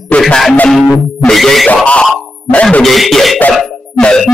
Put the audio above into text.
គឺថាមិននិយាយកុហកណា និយាយពាក្យពិត។